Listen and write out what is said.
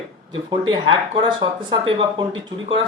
যে ফোনটি হ্যাক করার সাথে সাথে বা ফোনটি চুরি করার।